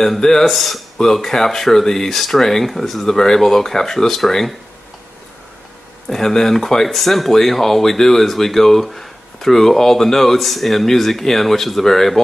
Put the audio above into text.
And this will capture the string. This is the variable that will capture the string. And then quite simply, all we do is we go through all the notes in MusicIn, which is the variable,